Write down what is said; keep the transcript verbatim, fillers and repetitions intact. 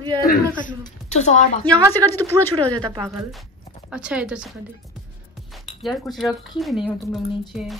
पूरा काटना। तो और बाकी। यहाँ से करती तो पूरा छोटा हो जाता पागल। अच्छा इधर से कर दे। यार कुछ रखी भी नहीं हो तुम लोग नीचे।